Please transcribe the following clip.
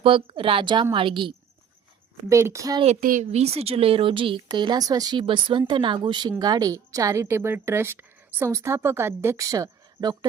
राजा माळगी. बेडकिहाळ येथे 20 जुलै रोजी कैलासवासी बसवंत नागू शिंगाडे चॅरिटेबल ट्रस्ट संस्थापक अध्यक्ष डॉ.